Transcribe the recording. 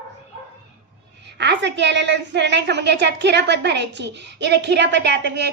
असं केल्यानंतर नाही का मग याच्यात खिरापत भरायची. इथं खिरापत आहे. आता मी.